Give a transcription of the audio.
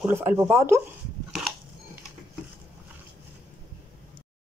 كله في قلب بعضه.